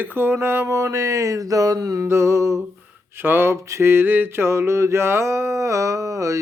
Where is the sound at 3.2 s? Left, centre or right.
Right.